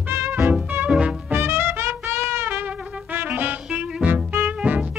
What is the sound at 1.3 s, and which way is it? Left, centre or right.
Music, right.